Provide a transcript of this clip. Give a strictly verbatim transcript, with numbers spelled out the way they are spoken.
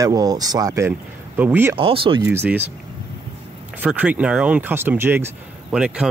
That will slap in. But we also use these for creating our own custom jigs when it comes.